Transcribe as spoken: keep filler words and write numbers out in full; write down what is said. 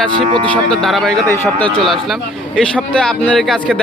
আসি প্রতি সপ্তাহে ধারাবাহিকতা, এই সপ্তাহে চলে আসলাম। এই সপ্তাহে আপনাদেরকে আজকে।